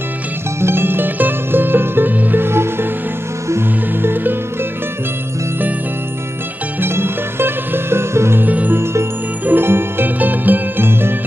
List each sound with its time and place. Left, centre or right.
0.6 s music: right
6.8 s music: right
8.4 s music: right